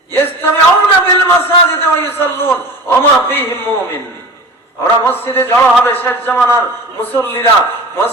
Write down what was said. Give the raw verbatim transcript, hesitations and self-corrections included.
ইজতামিউনা feel মাসাজিদ ওয়া ইউসাল্লুন ওয়া মা ফীহিম মুমিন। ওরা মসজিদে জড়ো হবে শেষ জামানার মুসল্লিরা।